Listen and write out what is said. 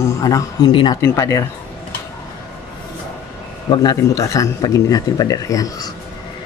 Ano, hindi natin pader. Huwag natin butasan pag hindi natin pader. Ayan.